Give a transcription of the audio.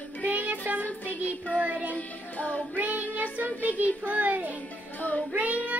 Bring us some figgy pudding. Oh, bring us some figgy pudding. Oh, bring us.